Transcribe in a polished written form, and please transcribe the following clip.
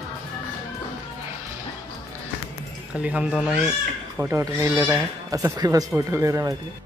खाली हम दोनों ही फोटो वोटो नहीं ले रहे हैं और सबके पास फोटो ले रहे हैं बैठ के।